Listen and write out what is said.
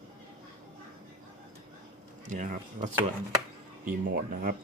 นี่นะครับแล้วส่วน รีโมทนะครับ